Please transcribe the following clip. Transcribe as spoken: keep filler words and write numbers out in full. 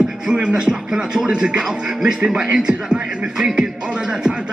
Threw him the strap and I told him to get off. Missed him by inches that night had me thinking all of the times.